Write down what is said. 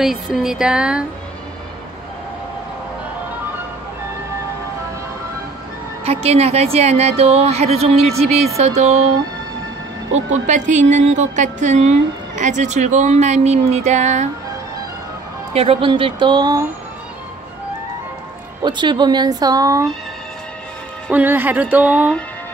있습니다. 밖에 나가지 않아도 하루 종일 집에 있어도 꼭 꽃밭에 있는 것 같은 아주 즐거운 마음입니다. 여러분들도 꽃을 보면서 오늘 하루도.